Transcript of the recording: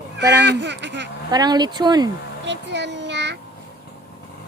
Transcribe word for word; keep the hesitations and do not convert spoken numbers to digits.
Parang parang lechon. Lechon nga.